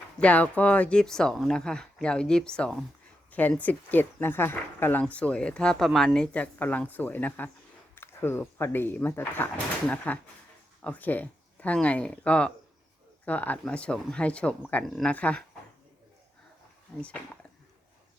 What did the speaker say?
ยาวก็22นะคะ ยาว22แขน17นะคะกำลังสวย ถ้าประมาณนี้จะกำลังสวยนะคะ คือพอดีมาตรฐานนะคะ โอเค ถ้าไงก็อาจมาชมให้ชมกันนะคะ ให้ชมกัน